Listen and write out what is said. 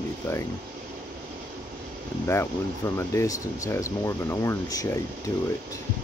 Anything. And that one from a distance has more of an orange shade to it.